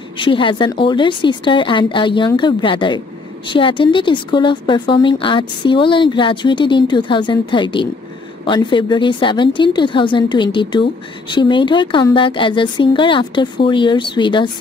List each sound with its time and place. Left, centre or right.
0.2 s a woman's voice: centre